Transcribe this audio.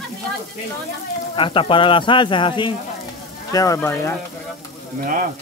Hasta para las salsas así. Qué barbaridad. Mira.